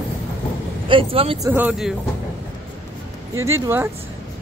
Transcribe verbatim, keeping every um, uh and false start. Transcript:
Wait, you want me to hold you? You did what?